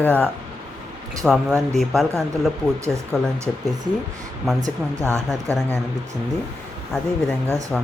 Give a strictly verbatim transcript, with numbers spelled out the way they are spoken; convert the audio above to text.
స్వామివారిని దీపాల కాంతుల్లో పూజ చేసుకోవాలని చెప్పేసి మనసుకు మంచి ఆహ్లాదకరంగా అనిపించింది. అదేవిధంగా స్వామి.